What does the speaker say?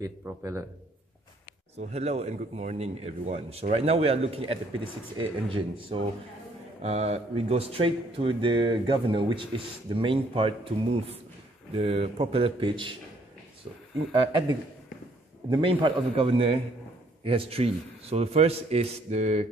Propeller. So hello and good morning everyone. So right now we are looking at the PT6A engine. So we go straight to the governor, which is the main part to move the propeller pitch. So at the main part of the governor, it has three. So the first is the